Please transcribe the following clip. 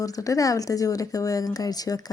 ഓർത്തിട്ട് രാവിലത്തെ ജോലിയൊക്കെ വേഗം കഴിച്ച് വെക്കാം.